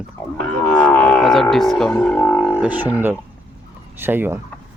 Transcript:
1000 discount. বেশ সুন্দর শাহিওয়াল।